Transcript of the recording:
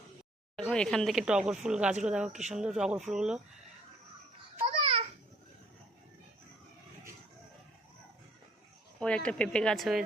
দেখো এখান থেকে টগর ফুল গাছগুলো দেখো কি সুন্দর টগর ফুলগুলো। ওই একটা পেঁপে গাছ হয়েছে।